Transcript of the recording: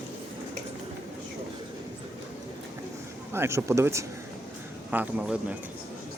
А якщо подивитися, гарно видно, як.